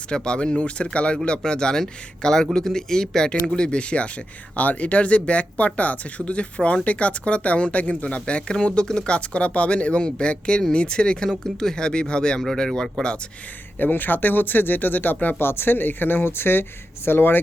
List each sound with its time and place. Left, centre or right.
0.1 s speech: left
4.5 s speech: left
13.7 s speech: left
15.4 s speech: left